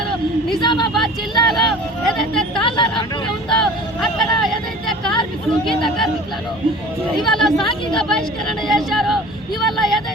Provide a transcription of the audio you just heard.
నిజామాబాద్ జిల్లాలో ఏదైతే తాళ్లరాంపూర్ ఉందో అక్కడ ఏదైతే కార్మికులు, గీత కార్మికులను ఇవాళ సాంఘిక బహిష్కరణ చేశారో, ఇవాళ ఏదైతే